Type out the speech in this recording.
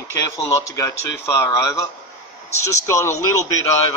Careful not to go too far over. It's just gone a little bit over.